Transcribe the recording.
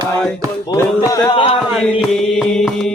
বলতে পারিনি।